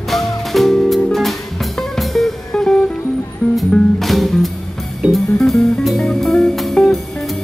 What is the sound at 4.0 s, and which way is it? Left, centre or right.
Music, centre.